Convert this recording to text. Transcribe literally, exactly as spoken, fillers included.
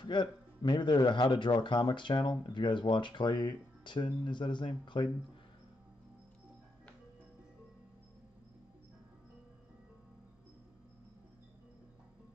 Forget, maybe they're a How to Draw Comics channel. If you guys watch Clayton, is that his name? Clayton?